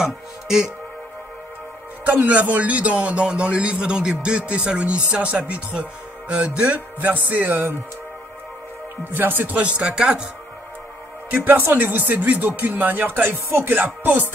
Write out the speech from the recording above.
Et comme nous l'avons lu dans le livre donc, des 2 Thessaloniciens, chapitre 2, verset 3 jusqu'à 4, que personne ne vous séduise d'aucune manière, car il faut que l'apostasie